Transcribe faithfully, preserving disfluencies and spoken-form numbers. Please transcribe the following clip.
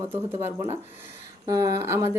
মতো হতে পারবো না। আমাদের।